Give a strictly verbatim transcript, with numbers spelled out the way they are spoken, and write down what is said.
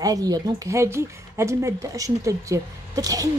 عالية. donc هادي هاد المادة اشنو تدير؟ تتحل.